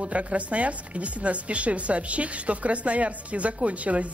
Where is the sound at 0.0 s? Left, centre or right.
Right.